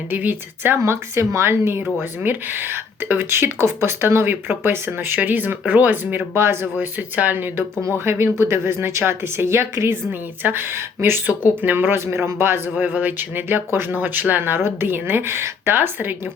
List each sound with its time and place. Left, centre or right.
0.1 s speech: right
0.8 s speech: right
11.3 s speech: right